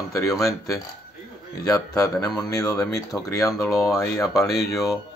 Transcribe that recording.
Anteriormente. Y ya está, tenemos nidos de mixto criándolo ahí a palillo.